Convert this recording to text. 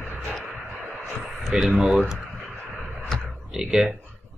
Fillmore, ठीक है।